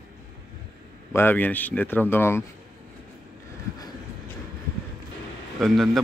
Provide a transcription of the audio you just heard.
Bayağı bir geniş. Şimdi etrafından alalım. Önden de.